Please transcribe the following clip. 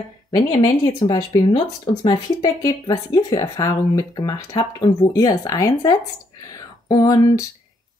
Wenn ihr Menti zum Beispiel nutzt, uns mal Feedback gebt, was ihr für Erfahrungen mitgemacht habt und wo ihr es einsetzt. Und